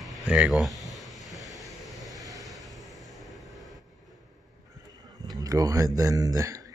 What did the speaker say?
There you go. Go ahead and